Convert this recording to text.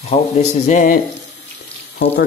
I hope this is it. Hope her